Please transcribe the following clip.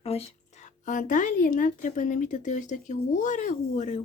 Ось. А далі нам треба намітити ось такі гори, гори.